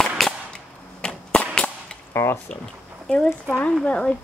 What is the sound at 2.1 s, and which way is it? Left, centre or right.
Speech, left.